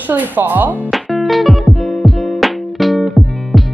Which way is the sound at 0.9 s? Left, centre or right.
Centre.